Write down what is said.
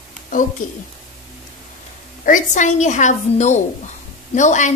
Okay. Earth sign, you have no. No.